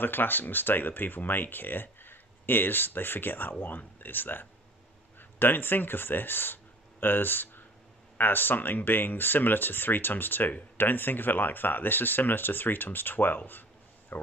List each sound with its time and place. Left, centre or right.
0.0 s speech: left